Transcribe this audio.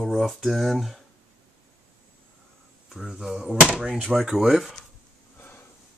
Roughed in for the over the range microwave.